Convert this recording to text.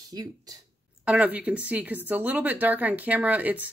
Cute. I don't know if you can see because it's a little bit dark on camera. It's